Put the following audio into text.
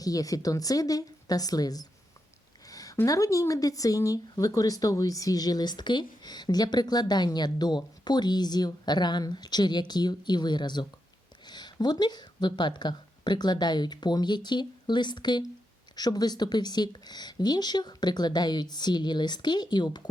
Є фітонциди та слиз. В народній медицині використовують свіжі листки для прикладання до порізів, ран, черяків і виразок. В одних випадках прикладають пом'яті листки, щоб виступив сік, в інших прикладають цілі листки і.